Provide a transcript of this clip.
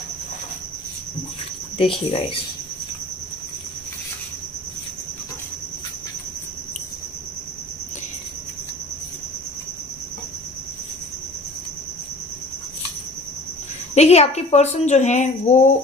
देखिए गाइस, देखिए आपके पर्सन जो हैं वो